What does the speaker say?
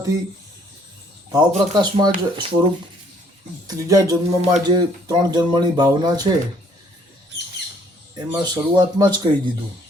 ભાવપ્રકાશમાં જ સ્વરૂપ ત્રીજા જન્મમાં જે ત્રણ જન્મની ભાવના છે એમાં શરૂઆતમાં જ કહી દીધું.